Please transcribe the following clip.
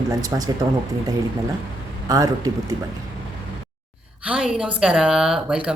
Lunch basket ತೊಗೊಂಡು ಹೋಗ್ತೀನಿ ಅಂತ ಹೇಳಿದ್ನಲ್ಲ, ಆ ರೊಟ್ಟಿ ಬುತ್ತಿ ಬಗ್ಗೆ. ಹಾಯ್, ನಮಸ್ಕಾರ, welcome.